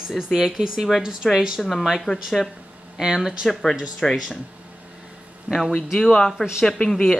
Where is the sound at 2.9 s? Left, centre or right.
Centre.